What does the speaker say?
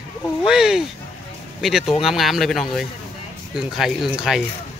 โอ้ย มีแต่ตัวงามๆ เลยพี่น้องเอ้ย อึ่งไข่ อึ่งไข่